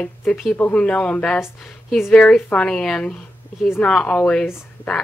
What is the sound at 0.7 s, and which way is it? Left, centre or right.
Speech, left.